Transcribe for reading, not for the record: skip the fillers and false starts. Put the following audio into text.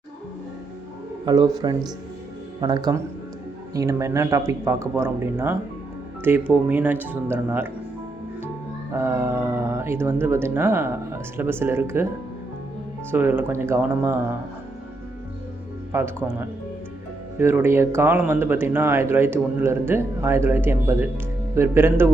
Hello friends, வணக்கம். இன்றைக்கி நம்ம என்ன டாபிக் பார்க்க போகிறோம் அப்படின்னா, தெ.பொ. மீனாட்சி சுந்தரனார். இது வந்து பார்த்திங்கன்னா சிலபஸில் இருக்குது. ஸோ இதில் கொஞ்சம் கவனமாக பார்த்துக்கோங்க. இவருடைய காலம் வந்து பார்த்திங்கன்னா 1901லேருந்து 1980. இவர் பிறந்த